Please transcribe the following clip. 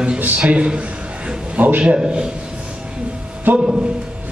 الصحيح ماهوش هذا. ثم.